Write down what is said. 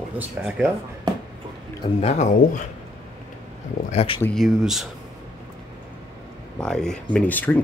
Pull this back up. And now I will actually use my mini stream.